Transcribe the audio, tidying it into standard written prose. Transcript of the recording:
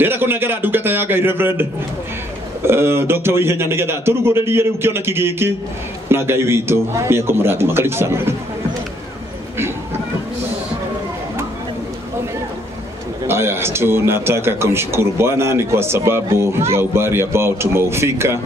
Ndĩrenda kũnengera ndungata ya Ngai Reverend Dr. Waihenya nĩgetha tũrugũrĩrie rĩu kĩoneki gĩkĩ na Ngai witũ nĩ ekũmũrathima. Karibu sana. Haya, tunataka kumshukuru Bwana ni kwa sababu ya ubari ambao tumeufika.